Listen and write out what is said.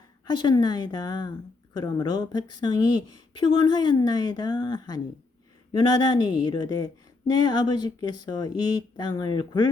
하셨나이다. 그러므로 백성이 피곤하였나이다 하니 요나단이 이르되 내 아버지께서 이 땅을